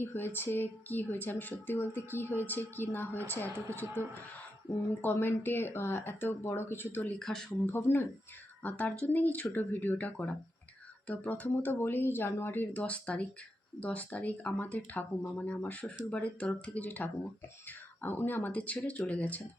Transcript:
হয়েছে কি হয়েছে, আমি সত্যি বলতে কি হয়েছে কি না হয়েছে এত কিছু তো কমেন্টে এত বড় কিছু তো লেখা সম্ভব নয়, তার জন্যেই এই ছোটো ভিডিওটা করা। তো প্রথমত বলি, জানুয়ারির 10 তারিখ, 10 তারিখ আমাদের ঠাকুমা, মানে আমার শ্বশুরবাড়ির তরফ থেকে যে ঠাকুমা, উনি আমাদের ছেড়ে চলে গেছেন।